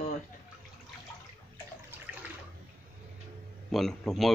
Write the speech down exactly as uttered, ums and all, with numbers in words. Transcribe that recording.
Todo esto. Bueno, los muebles.